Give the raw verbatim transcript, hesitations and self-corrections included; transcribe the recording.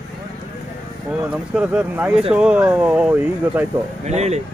ಓ ನಮಸ್ಕಾರ ಸರ್ ನಾಗೇಶ್. ಓ ಈಗ ಗೊತ್ತಾಯ್ತು. ಹೇಳಿ.